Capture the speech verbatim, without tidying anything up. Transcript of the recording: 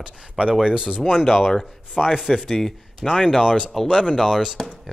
By the way, this was one dollar, five fifty, nine dollars, eleven dollars, and